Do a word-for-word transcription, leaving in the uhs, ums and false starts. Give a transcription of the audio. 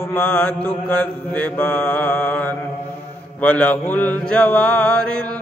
ما تكذبان. وله الجوار.